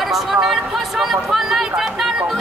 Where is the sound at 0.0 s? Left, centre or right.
Centre.